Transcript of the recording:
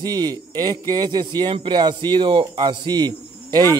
Sí, es que ese siempre ha sido así. Ey.